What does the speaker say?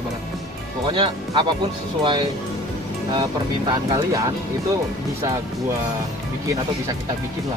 Banget. Pokoknya apapun sesuai permintaan kalian itu bisa gua bikin atau bisa kita bikin lah.